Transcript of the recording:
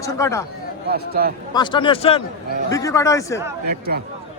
কয়টা? পাঁচটা। পাঁচটা নিয়ে এসছেন, বিক্রি কয়টা হয়েছে? একটা।